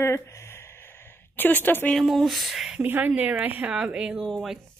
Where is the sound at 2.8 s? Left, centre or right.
Right.